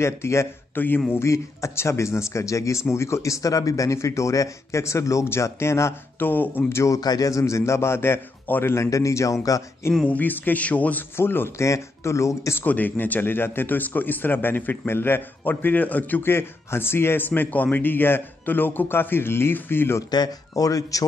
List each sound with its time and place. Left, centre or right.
0.0 s a man's voice: left
0.7 s speech: left
1.1 s a man's voice: left
6.1 s speech: left
6.7 s speech: left
7.0 s a man's voice: left
8.9 s speech: left
10.0 s a man's voice: left
11.1 s a man's voice: left
12.5 s speech: left
16.2 s speech: left
20.5 s speech: left